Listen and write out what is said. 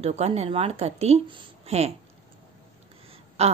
का निर्माण करती हैं।